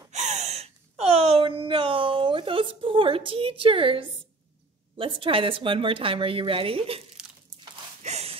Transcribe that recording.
Oh no, those poor teachers. Let's try this one more time. Are you ready?